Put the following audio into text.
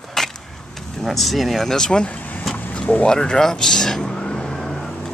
Do not see any on this one. A couple water drops.